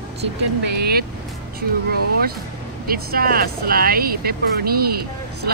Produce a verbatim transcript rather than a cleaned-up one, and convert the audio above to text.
Chicken breast, churros, pizza slice, pepperoni.